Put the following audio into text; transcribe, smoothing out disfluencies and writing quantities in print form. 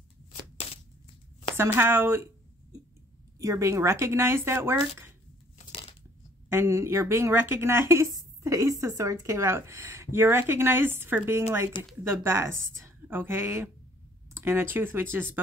Somehow you're being recognized at work, and you're being recognized. The Ace of Swords came out. You're recognized for being like the best, okay? And a truth which is